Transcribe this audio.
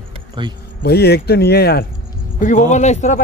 भाई। भाई एक तो नहीं है यार, क्योंकि वो वाला इस तरफ।